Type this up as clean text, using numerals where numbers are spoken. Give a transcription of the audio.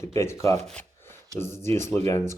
5 карт зі слов'янського.